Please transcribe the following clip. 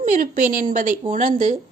இருப்பேன் என்பதை உணர்ந்து.